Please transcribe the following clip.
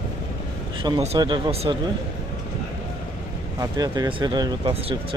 সন্ধ্যা 6টার পর ছাড়বে। হাতিয়া থেকে ছেড়ে আসবে তাসরিফ।